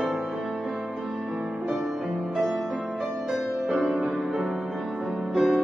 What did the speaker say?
(no speech)